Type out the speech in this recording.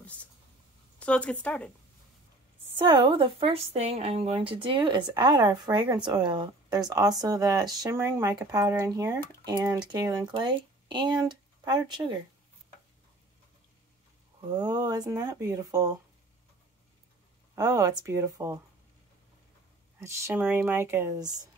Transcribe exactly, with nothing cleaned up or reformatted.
So let's get started. So the first thing I'm going to do is add our fragrance oil. There's also that shimmering mica powder in here, and kaolin clay, and powdered sugar. Whoa, isn't that beautiful? Oh, it's beautiful. That shimmery mica is